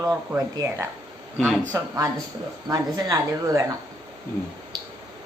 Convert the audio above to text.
പറ്റിയല്ല. മനസ്സിന് അലിവ് വേണം. ഉം.